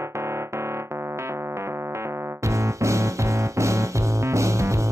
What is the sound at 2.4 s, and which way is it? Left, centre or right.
Music, right.